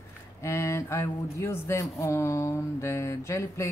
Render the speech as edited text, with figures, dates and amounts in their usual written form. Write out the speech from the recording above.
And I would use them on the Gelli plate.